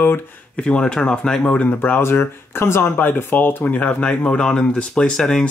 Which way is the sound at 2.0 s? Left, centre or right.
Left.